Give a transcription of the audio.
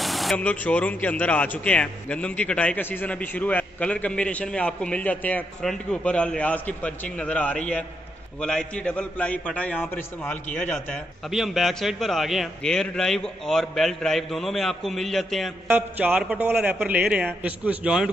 हम लोग शोरूम के अंदर आ चुके हैं। गंदम की कटाई का सीजन अभी शुरू है। कलर कम्बिनेशन में आपको मिल जाते हैं। फ्रंट के ऊपर अल रियाज की पंचिंग नजर आ रही है। वलायती डबल प्लाई पटा यहाँ पर इस्तेमाल किया जाता है। अभी हम बैक साइड पर आ गए हैं। गियर ड्राइव और बेल्ट ड्राइव दोनों में आपको मिल जाते हैं। आप 4 पटों वाला रैपर ले रहे हैं, इसको इस जॉइंट।